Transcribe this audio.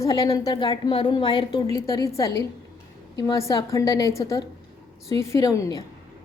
झाल्यानंतर गाठ मारून वायर तोडली तरी चालेल किंवा असं अखंड न्यायचं तर सुई फिरवून न्या.